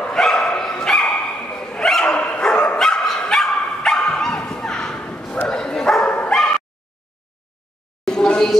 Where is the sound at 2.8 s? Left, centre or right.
Centre.